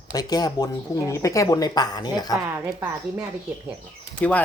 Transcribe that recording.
ไปแก้บนพรุ่งนี้ไปแก้บนในป่านี่แหละครับ ในป่าที่แม่ไปเก็บเห็ดน่ะ ที่ว่า